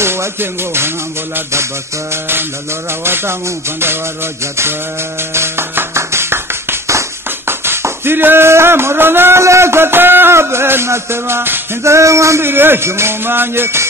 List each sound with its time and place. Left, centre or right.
0.0 s music: right
2.9 s music: right
5.3 s music: right
7.4 s speech: right
9.4 s music: right
11.8 s a sound: right
12.4 s music: right